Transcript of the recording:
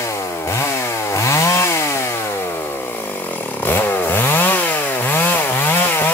(no speech)